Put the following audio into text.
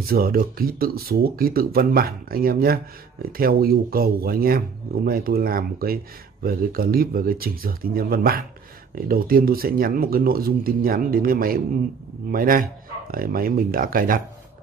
Sửa được ký tự số, ký tự văn bản anh em nhé, theo yêu cầu của anh em. Hôm nay tôi làm một cái về cái clip về cái chỉnh sửa tin nhắn văn bản. Đầu tiên tôi sẽ nhắn một cái nội dung tin nhắn đến cái máy này. Đấy, máy mình đã cài đặt.